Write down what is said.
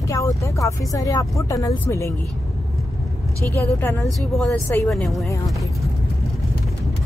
क्या होता है, काफ़ी सारे आपको टनल्स मिलेंगी, ठीक है। तो टनल्स भी बहुत सही बने हुए हैं यहाँ के।